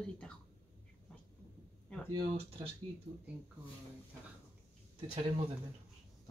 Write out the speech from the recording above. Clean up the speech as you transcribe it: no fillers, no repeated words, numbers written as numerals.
Y Tajo. Adiós, Trasguito. Cinco de Tajo. Te echaremos de menos.